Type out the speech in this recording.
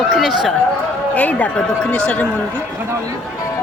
দক্ষিণেশ্বর, এই দেখো দক্ষিণেশ্বরের মন্দির।